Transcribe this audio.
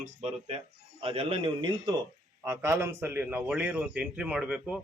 ಬರುತ್ತೆ. ಅದೆಲ್ಲ ನೀವು ನಿಂತು ಆ ಕಾಲಮ್ಸ್ ಅಲ್ಲಿ ನಾವು ಒಳ್ಳೆಯರು ಅಂತ ಎಂಟ್ರಿ ಮಾಡಬೇಕು.